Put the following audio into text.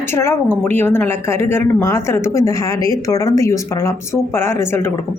நேச்சுரலாக உங்கள் முடியை வந்து நல்லா கருகருன்னு மாற்றுறதுக்கும் இந்த ஹேர் டையை தொடர்ந்து யூஸ் பண்ணலாம். சூப்பராக ரிசல்ட் கொடுக்கும்.